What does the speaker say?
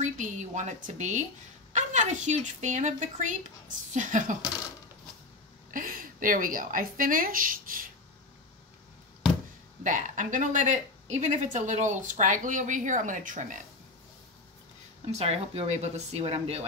Creepy you want it to be. I'm not a huge fan of the creep, so there we go. I finished that. I'm gonna let it, even if it's a little scraggly over here, I'm gonna trim it. I'm sorry, I hope you were able to see what I'm doing.